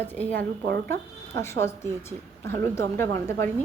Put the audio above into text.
এই আলুর পরোটা আর সস দিয়েছি, আলুর দমটা বানাতে পারিনি।